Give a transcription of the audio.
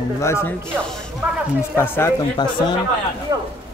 Vamos lá, gente. Vamos passar, estamos passando.